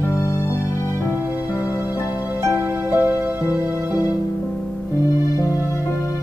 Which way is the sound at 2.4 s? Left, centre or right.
Right.